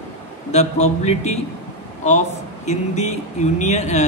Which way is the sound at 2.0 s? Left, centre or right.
Left.